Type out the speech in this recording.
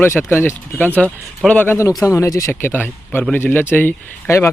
शेतकऱ्यांच्या पिकांसह फळबागांचं नुकसान होण्याची शक्यता आहे. परभणी जिल्ह्याच्याही काही भागात.